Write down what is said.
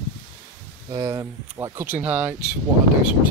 Like cutting height, what I do sometimes.